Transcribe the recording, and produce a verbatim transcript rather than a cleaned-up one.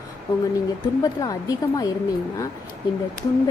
உங்கள் நீங்கள் துன்பத்தில் அதிகமாக இருந்தீங்கன்னா இந்த துன்ப.